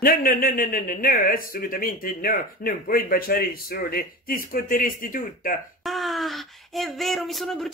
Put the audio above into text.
No, no, no, no, no, no, no, assolutamente no, non puoi baciare il sole, ti scotteresti tutta. Ah, è vero, mi sono bruciata.